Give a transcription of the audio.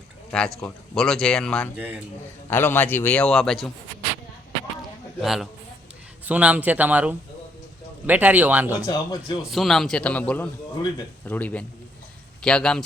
રાજકોટ. બોલો જય હનુમાન. જય હનુમાન. હાલો માજી, વહી આવો આ બાજુ. હાલો, શું નામ છે તમારું? બેઠા રહ્યો, વાંધો નહીં. શું નામ છે તમે બોલો ને? રૂડીબેન. રૂડીબેન, ક્યાં ગામ?